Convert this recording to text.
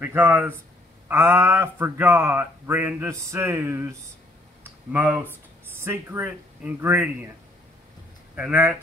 Because I forgot Brenda Sue's most secret ingredient, and that's